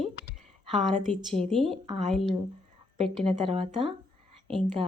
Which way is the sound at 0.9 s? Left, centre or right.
Right.